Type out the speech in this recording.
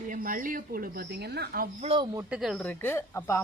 மல்லிகைப்பூவில் பார்த்தீங்கன்னா அவ்வளோ மொட்டுகள் இருக்குது. அப்போ.